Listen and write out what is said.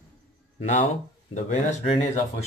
Now the venous drainage of a